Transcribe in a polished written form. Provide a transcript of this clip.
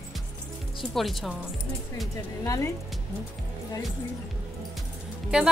ଶୋଇ ପଡ଼ିଛନ୍। ନାନୀ। କେନ୍ତା?